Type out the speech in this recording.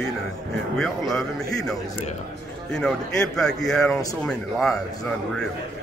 And we all love him, and he knows it. Yeah. You know, the impact he had on so many lives is unreal.